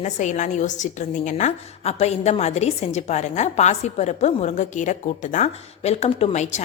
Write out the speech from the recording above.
என்ன செய்யலான்னு யோசிச்சுட்டு இருந்தீங்கன்னா அப்போ இந்த மாதிரி செஞ்சு பாருங்கள். பாசிப்பருப்பு முருங்கைக்கீரை கூட்டு தான். Welcome to my channel.